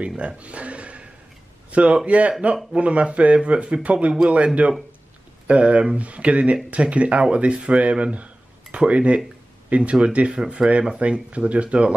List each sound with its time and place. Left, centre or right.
0.2 s speech: right